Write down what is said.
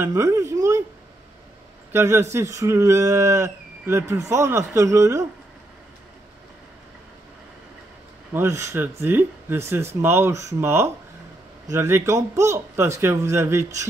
M'amuse, moi. Quand je sais que je suis le plus fort dans ce jeu-là. Moi, je te dis, les 6 morts, je suis mort. Je les compte pas parce que vous avez cheaté.